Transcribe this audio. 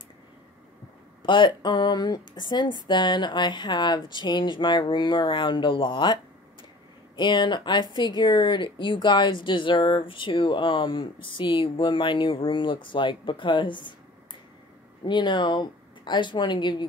But, since then, I have changed my room around a lot. And I figured you guys deserve to, see what my new room looks like because, you know, I just want to give you